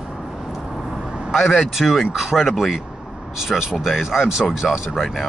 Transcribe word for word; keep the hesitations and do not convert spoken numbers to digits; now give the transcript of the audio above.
I've had two incredibly stressful days. I'm so exhausted right now.